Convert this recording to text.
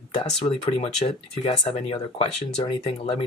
That's really pretty much it. If you guys have any other questions or anything, let me